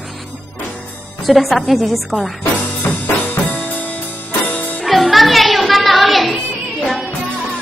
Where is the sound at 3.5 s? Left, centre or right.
Left.